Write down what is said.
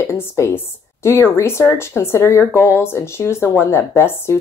And space. Do your research, consider your goals, and choose the one that best suits.